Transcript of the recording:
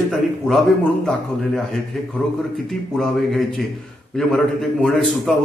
त्यांनी पुरावे म्हणून दाखवलेले आहेत, हे खरोखर किती पुरावे घ्यायचे, म्हणजे मराठीत एक म्हण आहे, सुतावर.